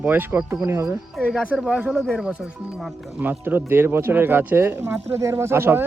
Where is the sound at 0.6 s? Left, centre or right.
Right.